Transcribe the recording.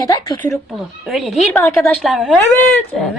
Neden kötülük bulur? Öyle değil mi arkadaşlar? Evet.